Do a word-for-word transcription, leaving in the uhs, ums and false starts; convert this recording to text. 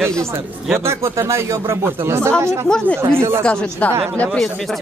Вот так вот она ее обработала. А можно юрист скажет, да, для прессы?